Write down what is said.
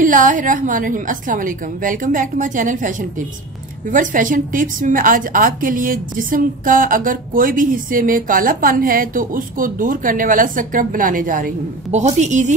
बिस्मिल्लाहिर्रहमानिर्रहीम। अस्सलाम वालेकुम। Welcome back to my channel fashion tips. Viewers, fashion tips में मैं आज आपके लिए जिस्म का अगर कोई भी हिस्से में कालापन है तो उसको दूर करने वाला स्क्रब बनाने जा रही हूँ। बहुत ही इजी।